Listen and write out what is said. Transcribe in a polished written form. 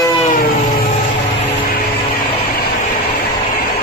(no speech)